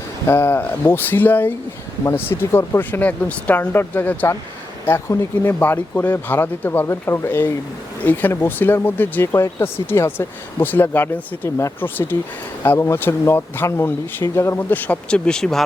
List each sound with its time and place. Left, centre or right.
0.3 s speech: left
3.0 s speech: centre
4.9 s speech: left
5.4 s speech: left
14.8 s speech: centre